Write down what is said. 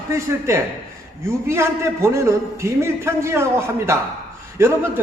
잡히실 때 유비한테 보내는 비밀 편지라고 합니다. 여러분.